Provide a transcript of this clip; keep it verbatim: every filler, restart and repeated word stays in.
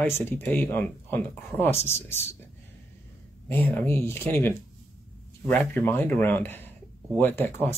That he paid on, on the cross is, is, man, I mean, you can't even wrap your mind around what that cost.